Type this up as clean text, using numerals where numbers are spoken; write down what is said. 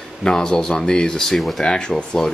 nozzles on these to see what the actual flow